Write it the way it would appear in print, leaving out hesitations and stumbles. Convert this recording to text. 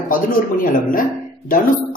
11 மணி அளவில் தனுஷ்.